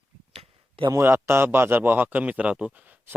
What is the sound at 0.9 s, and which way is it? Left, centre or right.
Speech, right.